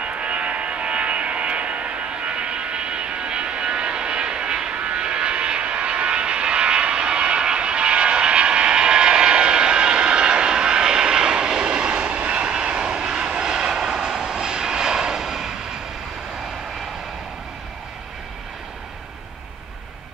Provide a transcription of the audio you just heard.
(no speech)